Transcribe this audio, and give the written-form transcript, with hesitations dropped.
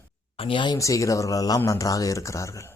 அநியாயம் செய்கிறவர்களெல்லாம் நன்றாக இருக்கிறார்கள்.